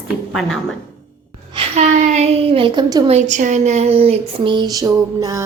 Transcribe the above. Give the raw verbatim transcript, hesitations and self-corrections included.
Skip பண்ணாமல். Hi, welcome to my channel. It's me, Shobna.